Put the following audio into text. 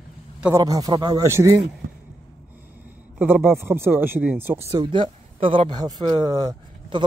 تضربها في 24، تضربها في 25 سوق السوداء، تضربها في.